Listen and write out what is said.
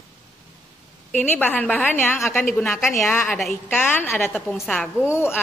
Ini bahan-bahan yang akan digunakan ya, ada ikan, ada tepung sagu,